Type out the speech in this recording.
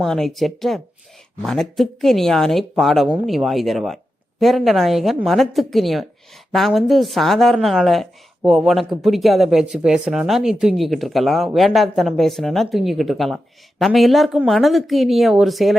பெருமானை செற்ற மனத்துக்கு இனியானை பாடவும் நீ வாய் தருவாய். பேரண்ட நாயகன் மனத்துக்கு இனியவன். நான் வந்து சாதாரண ஆளை, உனக்கு பிடிக்காத பேச்சு பேசணுன்னா நீ தூங்கிக்கிட்டு இருக்கலாம், வேண்டாத்தனம் பேசணுன்னா தூங்கிக்கிட்டு இருக்கலாம். நம்ம எல்லாருக்கும் மனதுக்கு இனிய ஒரு செயலை.